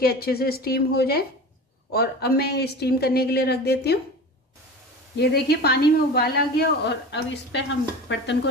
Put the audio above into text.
कि अच्छे से स्टीम हो जाए। और अब मैं ये स्टीम करने के लिए रख देती हूँ। ये देखिए पानी में उबाल आ गया और अब इस पर हम बर्तन को